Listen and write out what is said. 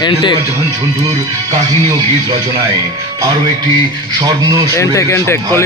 Entech. জাহান ঝন্টুর কাহিনী ও গীত রচনায় আরো একটি স্বর্ণ এনটেক।